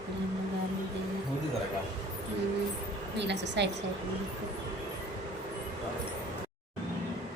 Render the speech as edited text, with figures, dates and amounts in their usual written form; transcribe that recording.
होऊ दे जरा का. होईल असं साईड साईड.